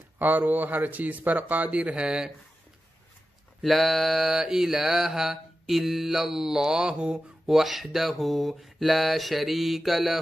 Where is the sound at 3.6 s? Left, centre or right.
Centre.